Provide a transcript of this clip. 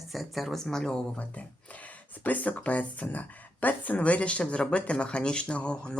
Все це розмальовувати. Список Петсона. Петсон вирішив зробити механічного.